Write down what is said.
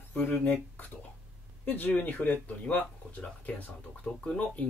ブルネックと。で、12フレットにはこちら、ケンさん独特のイン